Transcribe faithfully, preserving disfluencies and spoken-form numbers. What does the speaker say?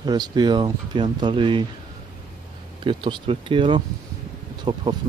Peress li hija pjanta li pjuttost wikkiela, tħobb ħafna.